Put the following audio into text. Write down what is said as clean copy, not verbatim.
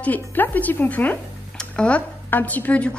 C'est plein de petits pompons. Hop, un petit peu du coup.